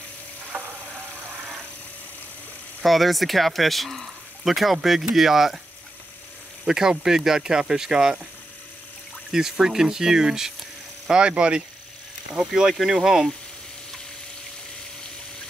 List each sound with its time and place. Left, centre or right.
0.5 s a sound: right
2.8 s speech: centre
6.6 s speech: centre
9.3 s speech: centre